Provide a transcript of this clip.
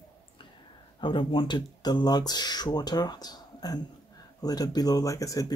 I would have wanted the lugs shorter and a little below, like I said.